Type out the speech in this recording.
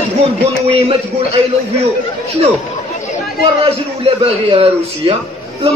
تقول bonne nuit، ما تقول I love you. شنو؟ والراجل ولا باغيها روسيا.